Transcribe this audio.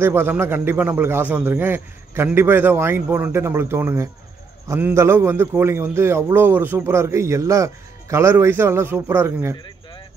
பார்த்தோம்னா கண்டிப்பாக நம்மளுக்கு ஆசை வந்துருங்க. கண்டிப்பாக ஏதோ வாங்கிட்டு போகணுன்ட்டு நம்மளுக்கு தோணுங்க. அந்த அளவுக்கு வந்து கோழிங்க வந்து அவ்வளோ ஒரு சூப்பராக இருக்குது. எல்லா கலர் வைஸாக எல்லாம் சூப்பராக இருக்குங்க.